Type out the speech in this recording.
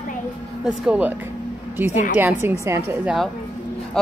Let's go look. Do you think Dancing Santa is out?